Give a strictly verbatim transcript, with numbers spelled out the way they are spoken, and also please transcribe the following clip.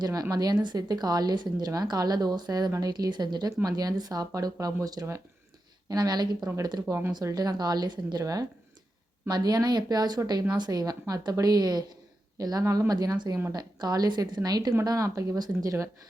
மதியானம் சேர்த்து காலைலே செஞ்சுருவேன். காலைல தோசை இது மாதிரி இட்லி செஞ்சுட்டு மத்தியானத்துக்கு சாப்பாடு குழம்பு வச்சுருவேன். ஏன்னா வேலைக்கு போகிறவங்க எடுத்துகிட்டு போவாங்கன்னு சொல்லிட்டு நான் காலைலே செஞ்சுருவேன். மத்தியானம் எப்போயாச்சும் ஒரு டைம் தான் செய்வேன். மற்றபடி எல்லா நாளும் மத்தியானம் செய்ய மாட்டேன். காலைலே சேர்த்து நைட்டுக்கு மட்டும் நான் அப்போக்கப்ப செஞ்சுருவேன்.